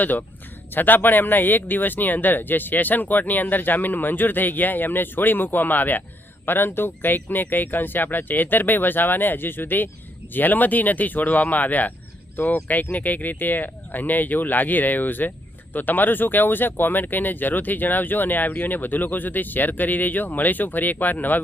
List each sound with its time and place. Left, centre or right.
0.0 s speech: left